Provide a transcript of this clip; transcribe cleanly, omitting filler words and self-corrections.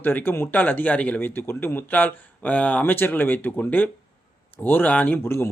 வரைக்கும் முட்டாள் அதிகாரிகளை வைத்துக்கொண்டு, முட்டாள் அமைச்சர்களை வைத்துக்கொண்டு ஒரு ஆணியும் பிடுங்க.